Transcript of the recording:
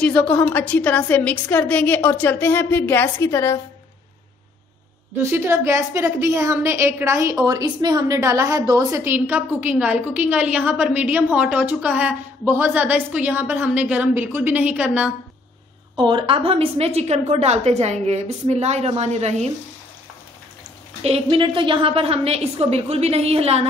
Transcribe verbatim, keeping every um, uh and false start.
चीज़ों को हम अच्छी तरह से मिक्स कर देंगे और चलते हैं फिर गैस की तरफ। दूसरी तरफ गैस पे रख दी है हमने एक कढ़ाई और इसमें हमने डाला है दो से तीन cup cooking oil. Cooking oil यहाँ पर मीडियम हॉट हो चुका है, बहुत ज़्यादा इसको यहाँ पर हमने गर्म बिल्कुल भी नहीं करना। और अब हम इसमें चिकन को डालते जाएंगे। बिस्मिल्लाहिर्रहमानिर्रहीम। एक मिनट तो यहाँ पर हमने इसको बिल्कुल भी नहीं हिलाना।